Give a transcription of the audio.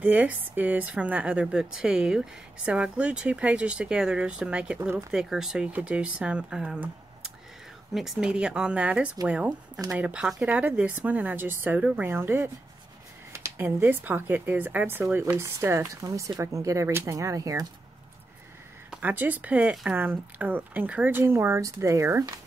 This is from that other book too. So I glued two pages together just to make it a little thicker so you could do some mixed media on that as well. I made a pocket out of this one and I just sewed around it. And this pocket is absolutely stuffed. Let me see if I can get everything out of here. I just put encouraging words there.